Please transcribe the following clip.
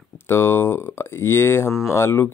तो ये हम आलू।